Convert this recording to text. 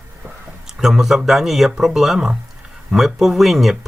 В цьому завданні є проблема. Ми повинні